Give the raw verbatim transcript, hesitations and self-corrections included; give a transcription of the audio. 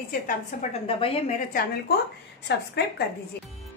नीचे Thums up button दबाइए, मेरे चैनल को सब्सक्राइब कर दीजिए।